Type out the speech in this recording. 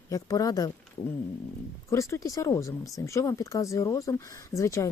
Як порада, користуйтеся розумом своїм. Що вам підказує розум? Звичайно.